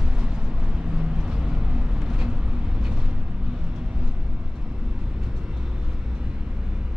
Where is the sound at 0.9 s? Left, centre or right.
Centre.